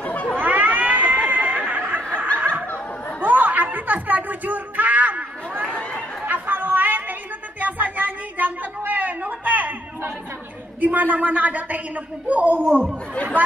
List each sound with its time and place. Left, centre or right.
0.0 s a sound: left
0.4 s cat: right
2.0 s snicker: right
3.2 s music: right
6.2 s chatter: right
7.6 s a sound: right
10.8 s a woman's voice: right
12.5 s speech: right
13.1 s speech: left